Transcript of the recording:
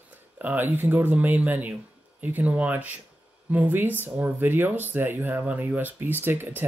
You can go to the main menu. You can watch movies or videos that you have on a USB stick attached.